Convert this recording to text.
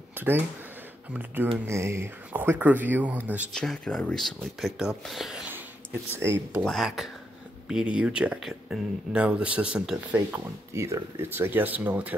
Today, I'm going to be doing a quick review on this jacket I recently picked up. It's a black BDU jacket, and no, this isn't a fake one either. It's, I guess, military.